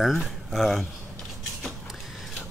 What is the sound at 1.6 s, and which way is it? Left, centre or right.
Mechanisms, centre.